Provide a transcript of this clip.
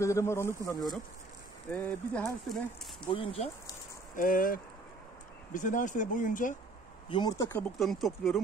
Var, onu kullanıyorum. Bir de her sene boyunca yumurta kabuklarını topluyorum.